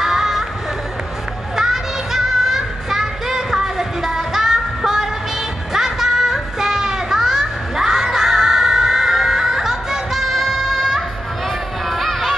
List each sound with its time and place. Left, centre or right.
0.0 s music: centre
1.6 s music: centre
10.2 s music: centre